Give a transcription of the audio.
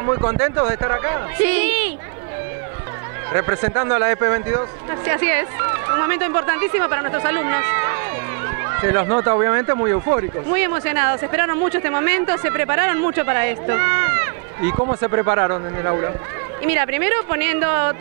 Muy contentos de estar acá. Sí. Representando a la EP22. Así es. Un momento importantísimo para nuestros alumnos. Se los nota obviamente muy eufóricos. Muy emocionados. Esperaron mucho este momento, se prepararon mucho para esto. ¿Y cómo se prepararon en el aula? Y mira, primero poniendo